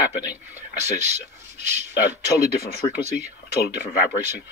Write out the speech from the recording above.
Happening. I said, a totally different frequency, a totally different vibration.